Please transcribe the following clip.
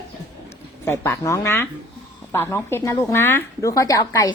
ใส่ปากน้องนะ ปากน้องเพชรนะลูกนะ ดูเขาจะเอาไก่